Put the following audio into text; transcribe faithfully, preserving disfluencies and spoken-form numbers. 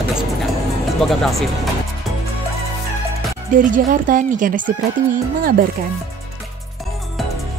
Sumedang. Semoga berhasil. Dari Jakarta, Niken Resti Pratiwi mengabarkan.